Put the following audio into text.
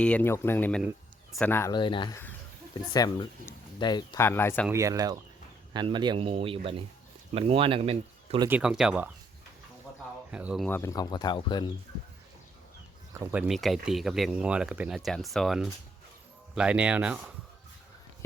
อันยกหนึ่งนี่มันชนะเลยนะ เป็นแชมป์ได้ผ่านหลายสังเวียนแล้ว หันมาเลี้ยงหมูอีกบัดนี้ มันงัวนั่นก็เป็นธุรกิจของเจ้าบ่ ของพ่อเฒ่า เออ งัวเป็นของพ่อเฒ่าเพิ่น ของเพิ่นมีไก่ตีกับเลี้ยงงัว แล้วก็เป็นอาจารย์สอนหลายแนวเนาะ